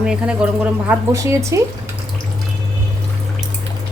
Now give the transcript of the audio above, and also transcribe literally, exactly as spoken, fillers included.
আমি এখানে গরম গরম ভাত বসিয়েছি।